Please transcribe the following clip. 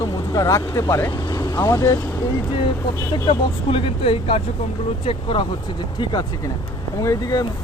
মধুটা রাখতে পারে। আমাদের এই যে প্রত্যেকটা বক্স খুলে কিন্তু এই কার্যক্রমগুলো চেক করা হচ্ছে যে ঠিক আছে কিনা। এবং এইদিকে।